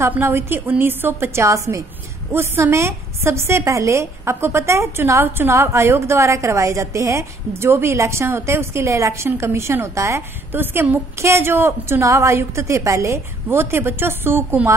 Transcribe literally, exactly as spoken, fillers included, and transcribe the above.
स्थापना हुई थी उन्नीस सौ पचास में। उस समय सबसे पहले आपको पता है चुनाव चुनाव आयोग द्वारा करवाए जाते हैं, जो भी इलेक्शन होते हैं उसके लिए इलेक्शन कमीशन होता है। तो उसके मुख्य जो चुनाव आयुक्त थे पहले वो थे बच्चों सुकुमार।